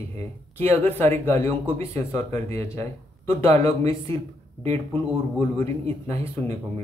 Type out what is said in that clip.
है कि अगर सारी गालियों को भी सेंसर कर दिया जाए तो डायलॉग में सिर्फ डेडपुल और वोल्वरिन इतना ही सुनने को।